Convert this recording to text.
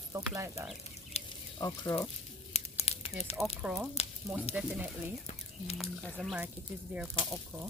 Stuff like that. Okra. Yes, okra, most definitely. Because the market is there for okra.